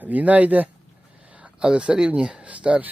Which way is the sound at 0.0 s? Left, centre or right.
Right.